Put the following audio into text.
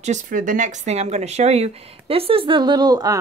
Just for the next thing I'm going to show you, this is the little